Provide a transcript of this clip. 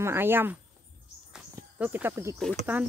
Sama ayam. Tuh kita pergi ke hutan.